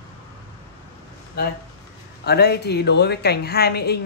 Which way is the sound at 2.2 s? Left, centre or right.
Left.